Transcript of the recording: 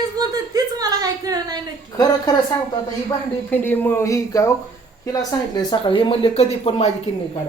बोलतोय तीच मला काही कळलं नाही नक्की. खरं खरं सांगतो आता ही भांडी फिंडी मग ही का हो? हिला सांगितलंय सकाळी, हे म्हणले कधी पण माझी किडनी काढ.